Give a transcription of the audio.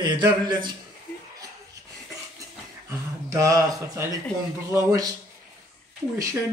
اهدى بلاتي. داخت عليكم بالله. واش.